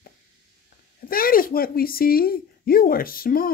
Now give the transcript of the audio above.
That is what we see. You are small.